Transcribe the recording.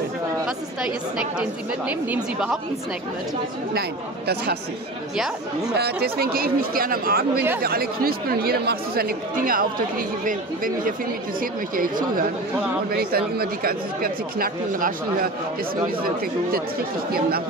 Was ist da Ihr Snack, den Sie mitnehmen? Nehmen Sie überhaupt einen Snack mit? Nein, das hasse ich. Ja? Deswegen gehe ich nicht gern am Abend, wenn da alle knuspern und jeder macht so seine Dinge auf, da kriege ich, wenn mich der Film interessiert, möchte ich eigentlich zuhören. Und wenn ich dann immer das ganze Knacken und Rascheln höre, deswegen ist es der Trick, ich gehe am Nachmittag.